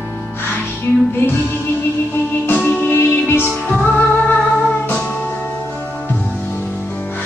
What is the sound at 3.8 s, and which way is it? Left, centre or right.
Music, left.